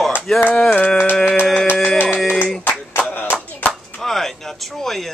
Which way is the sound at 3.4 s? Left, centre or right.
Left.